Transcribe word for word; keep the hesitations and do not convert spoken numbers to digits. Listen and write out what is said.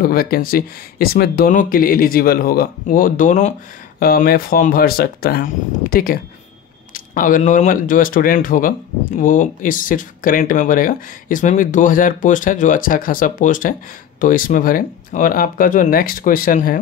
Vacancy, इसमें दोनों के लिए एलिजिबल होगा, वो दोनों में फॉर्म भर सकता है, ठीक है। अगर नॉर्मल जो स्टूडेंट होगा वो इस सिर्फ करेंट में भरेगा। इसमें भी दो हज़ार पोस्ट है, जो अच्छा खासा पोस्ट है, तो इसमें भरें। और आपका जो नेक्स्ट क्वेश्चन है।